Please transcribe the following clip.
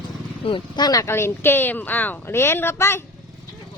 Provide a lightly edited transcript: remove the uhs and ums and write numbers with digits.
ທາງນັ້ນກໍຫຼິ້ນເກມ ອ້າວ ຫຼິ້ນເຂົ້າໄປ.